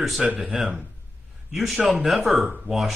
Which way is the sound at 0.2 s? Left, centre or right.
Centre.